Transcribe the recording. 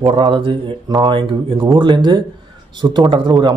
போடுறேன். அதாவது நான் எங்கள் ஊர்லேருந்து சுற்று வட்டாரத்தில் ஒரு